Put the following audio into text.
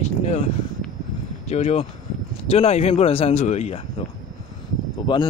就那一片不能删除而已啊，是吧？我把那。